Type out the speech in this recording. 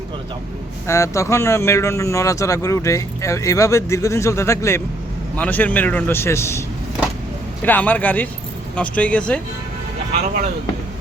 তখন মেরুদণ্ড নড়াচড়া করে উঠে। এভাবে দীর্ঘদিন চলতে থাকলে মানুষের মেরুদণ্ড শেষ। এটা আমার গাড়ির নষ্ট হয়ে গেছে।